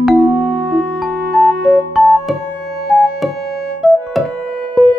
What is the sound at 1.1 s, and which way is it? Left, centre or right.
Music, right.